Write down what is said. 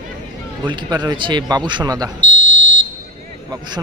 Goalkeeper রয়েছে বাবু সোনাদা। বাবু।